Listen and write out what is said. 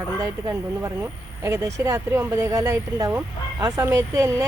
ചാടുന്നതായിട്ട് കണ്ടു എന്ന് പറഞ്ഞു. ഏകദേശം രാത്രി 9:15 ആ സമയത്ത് എന്നെ.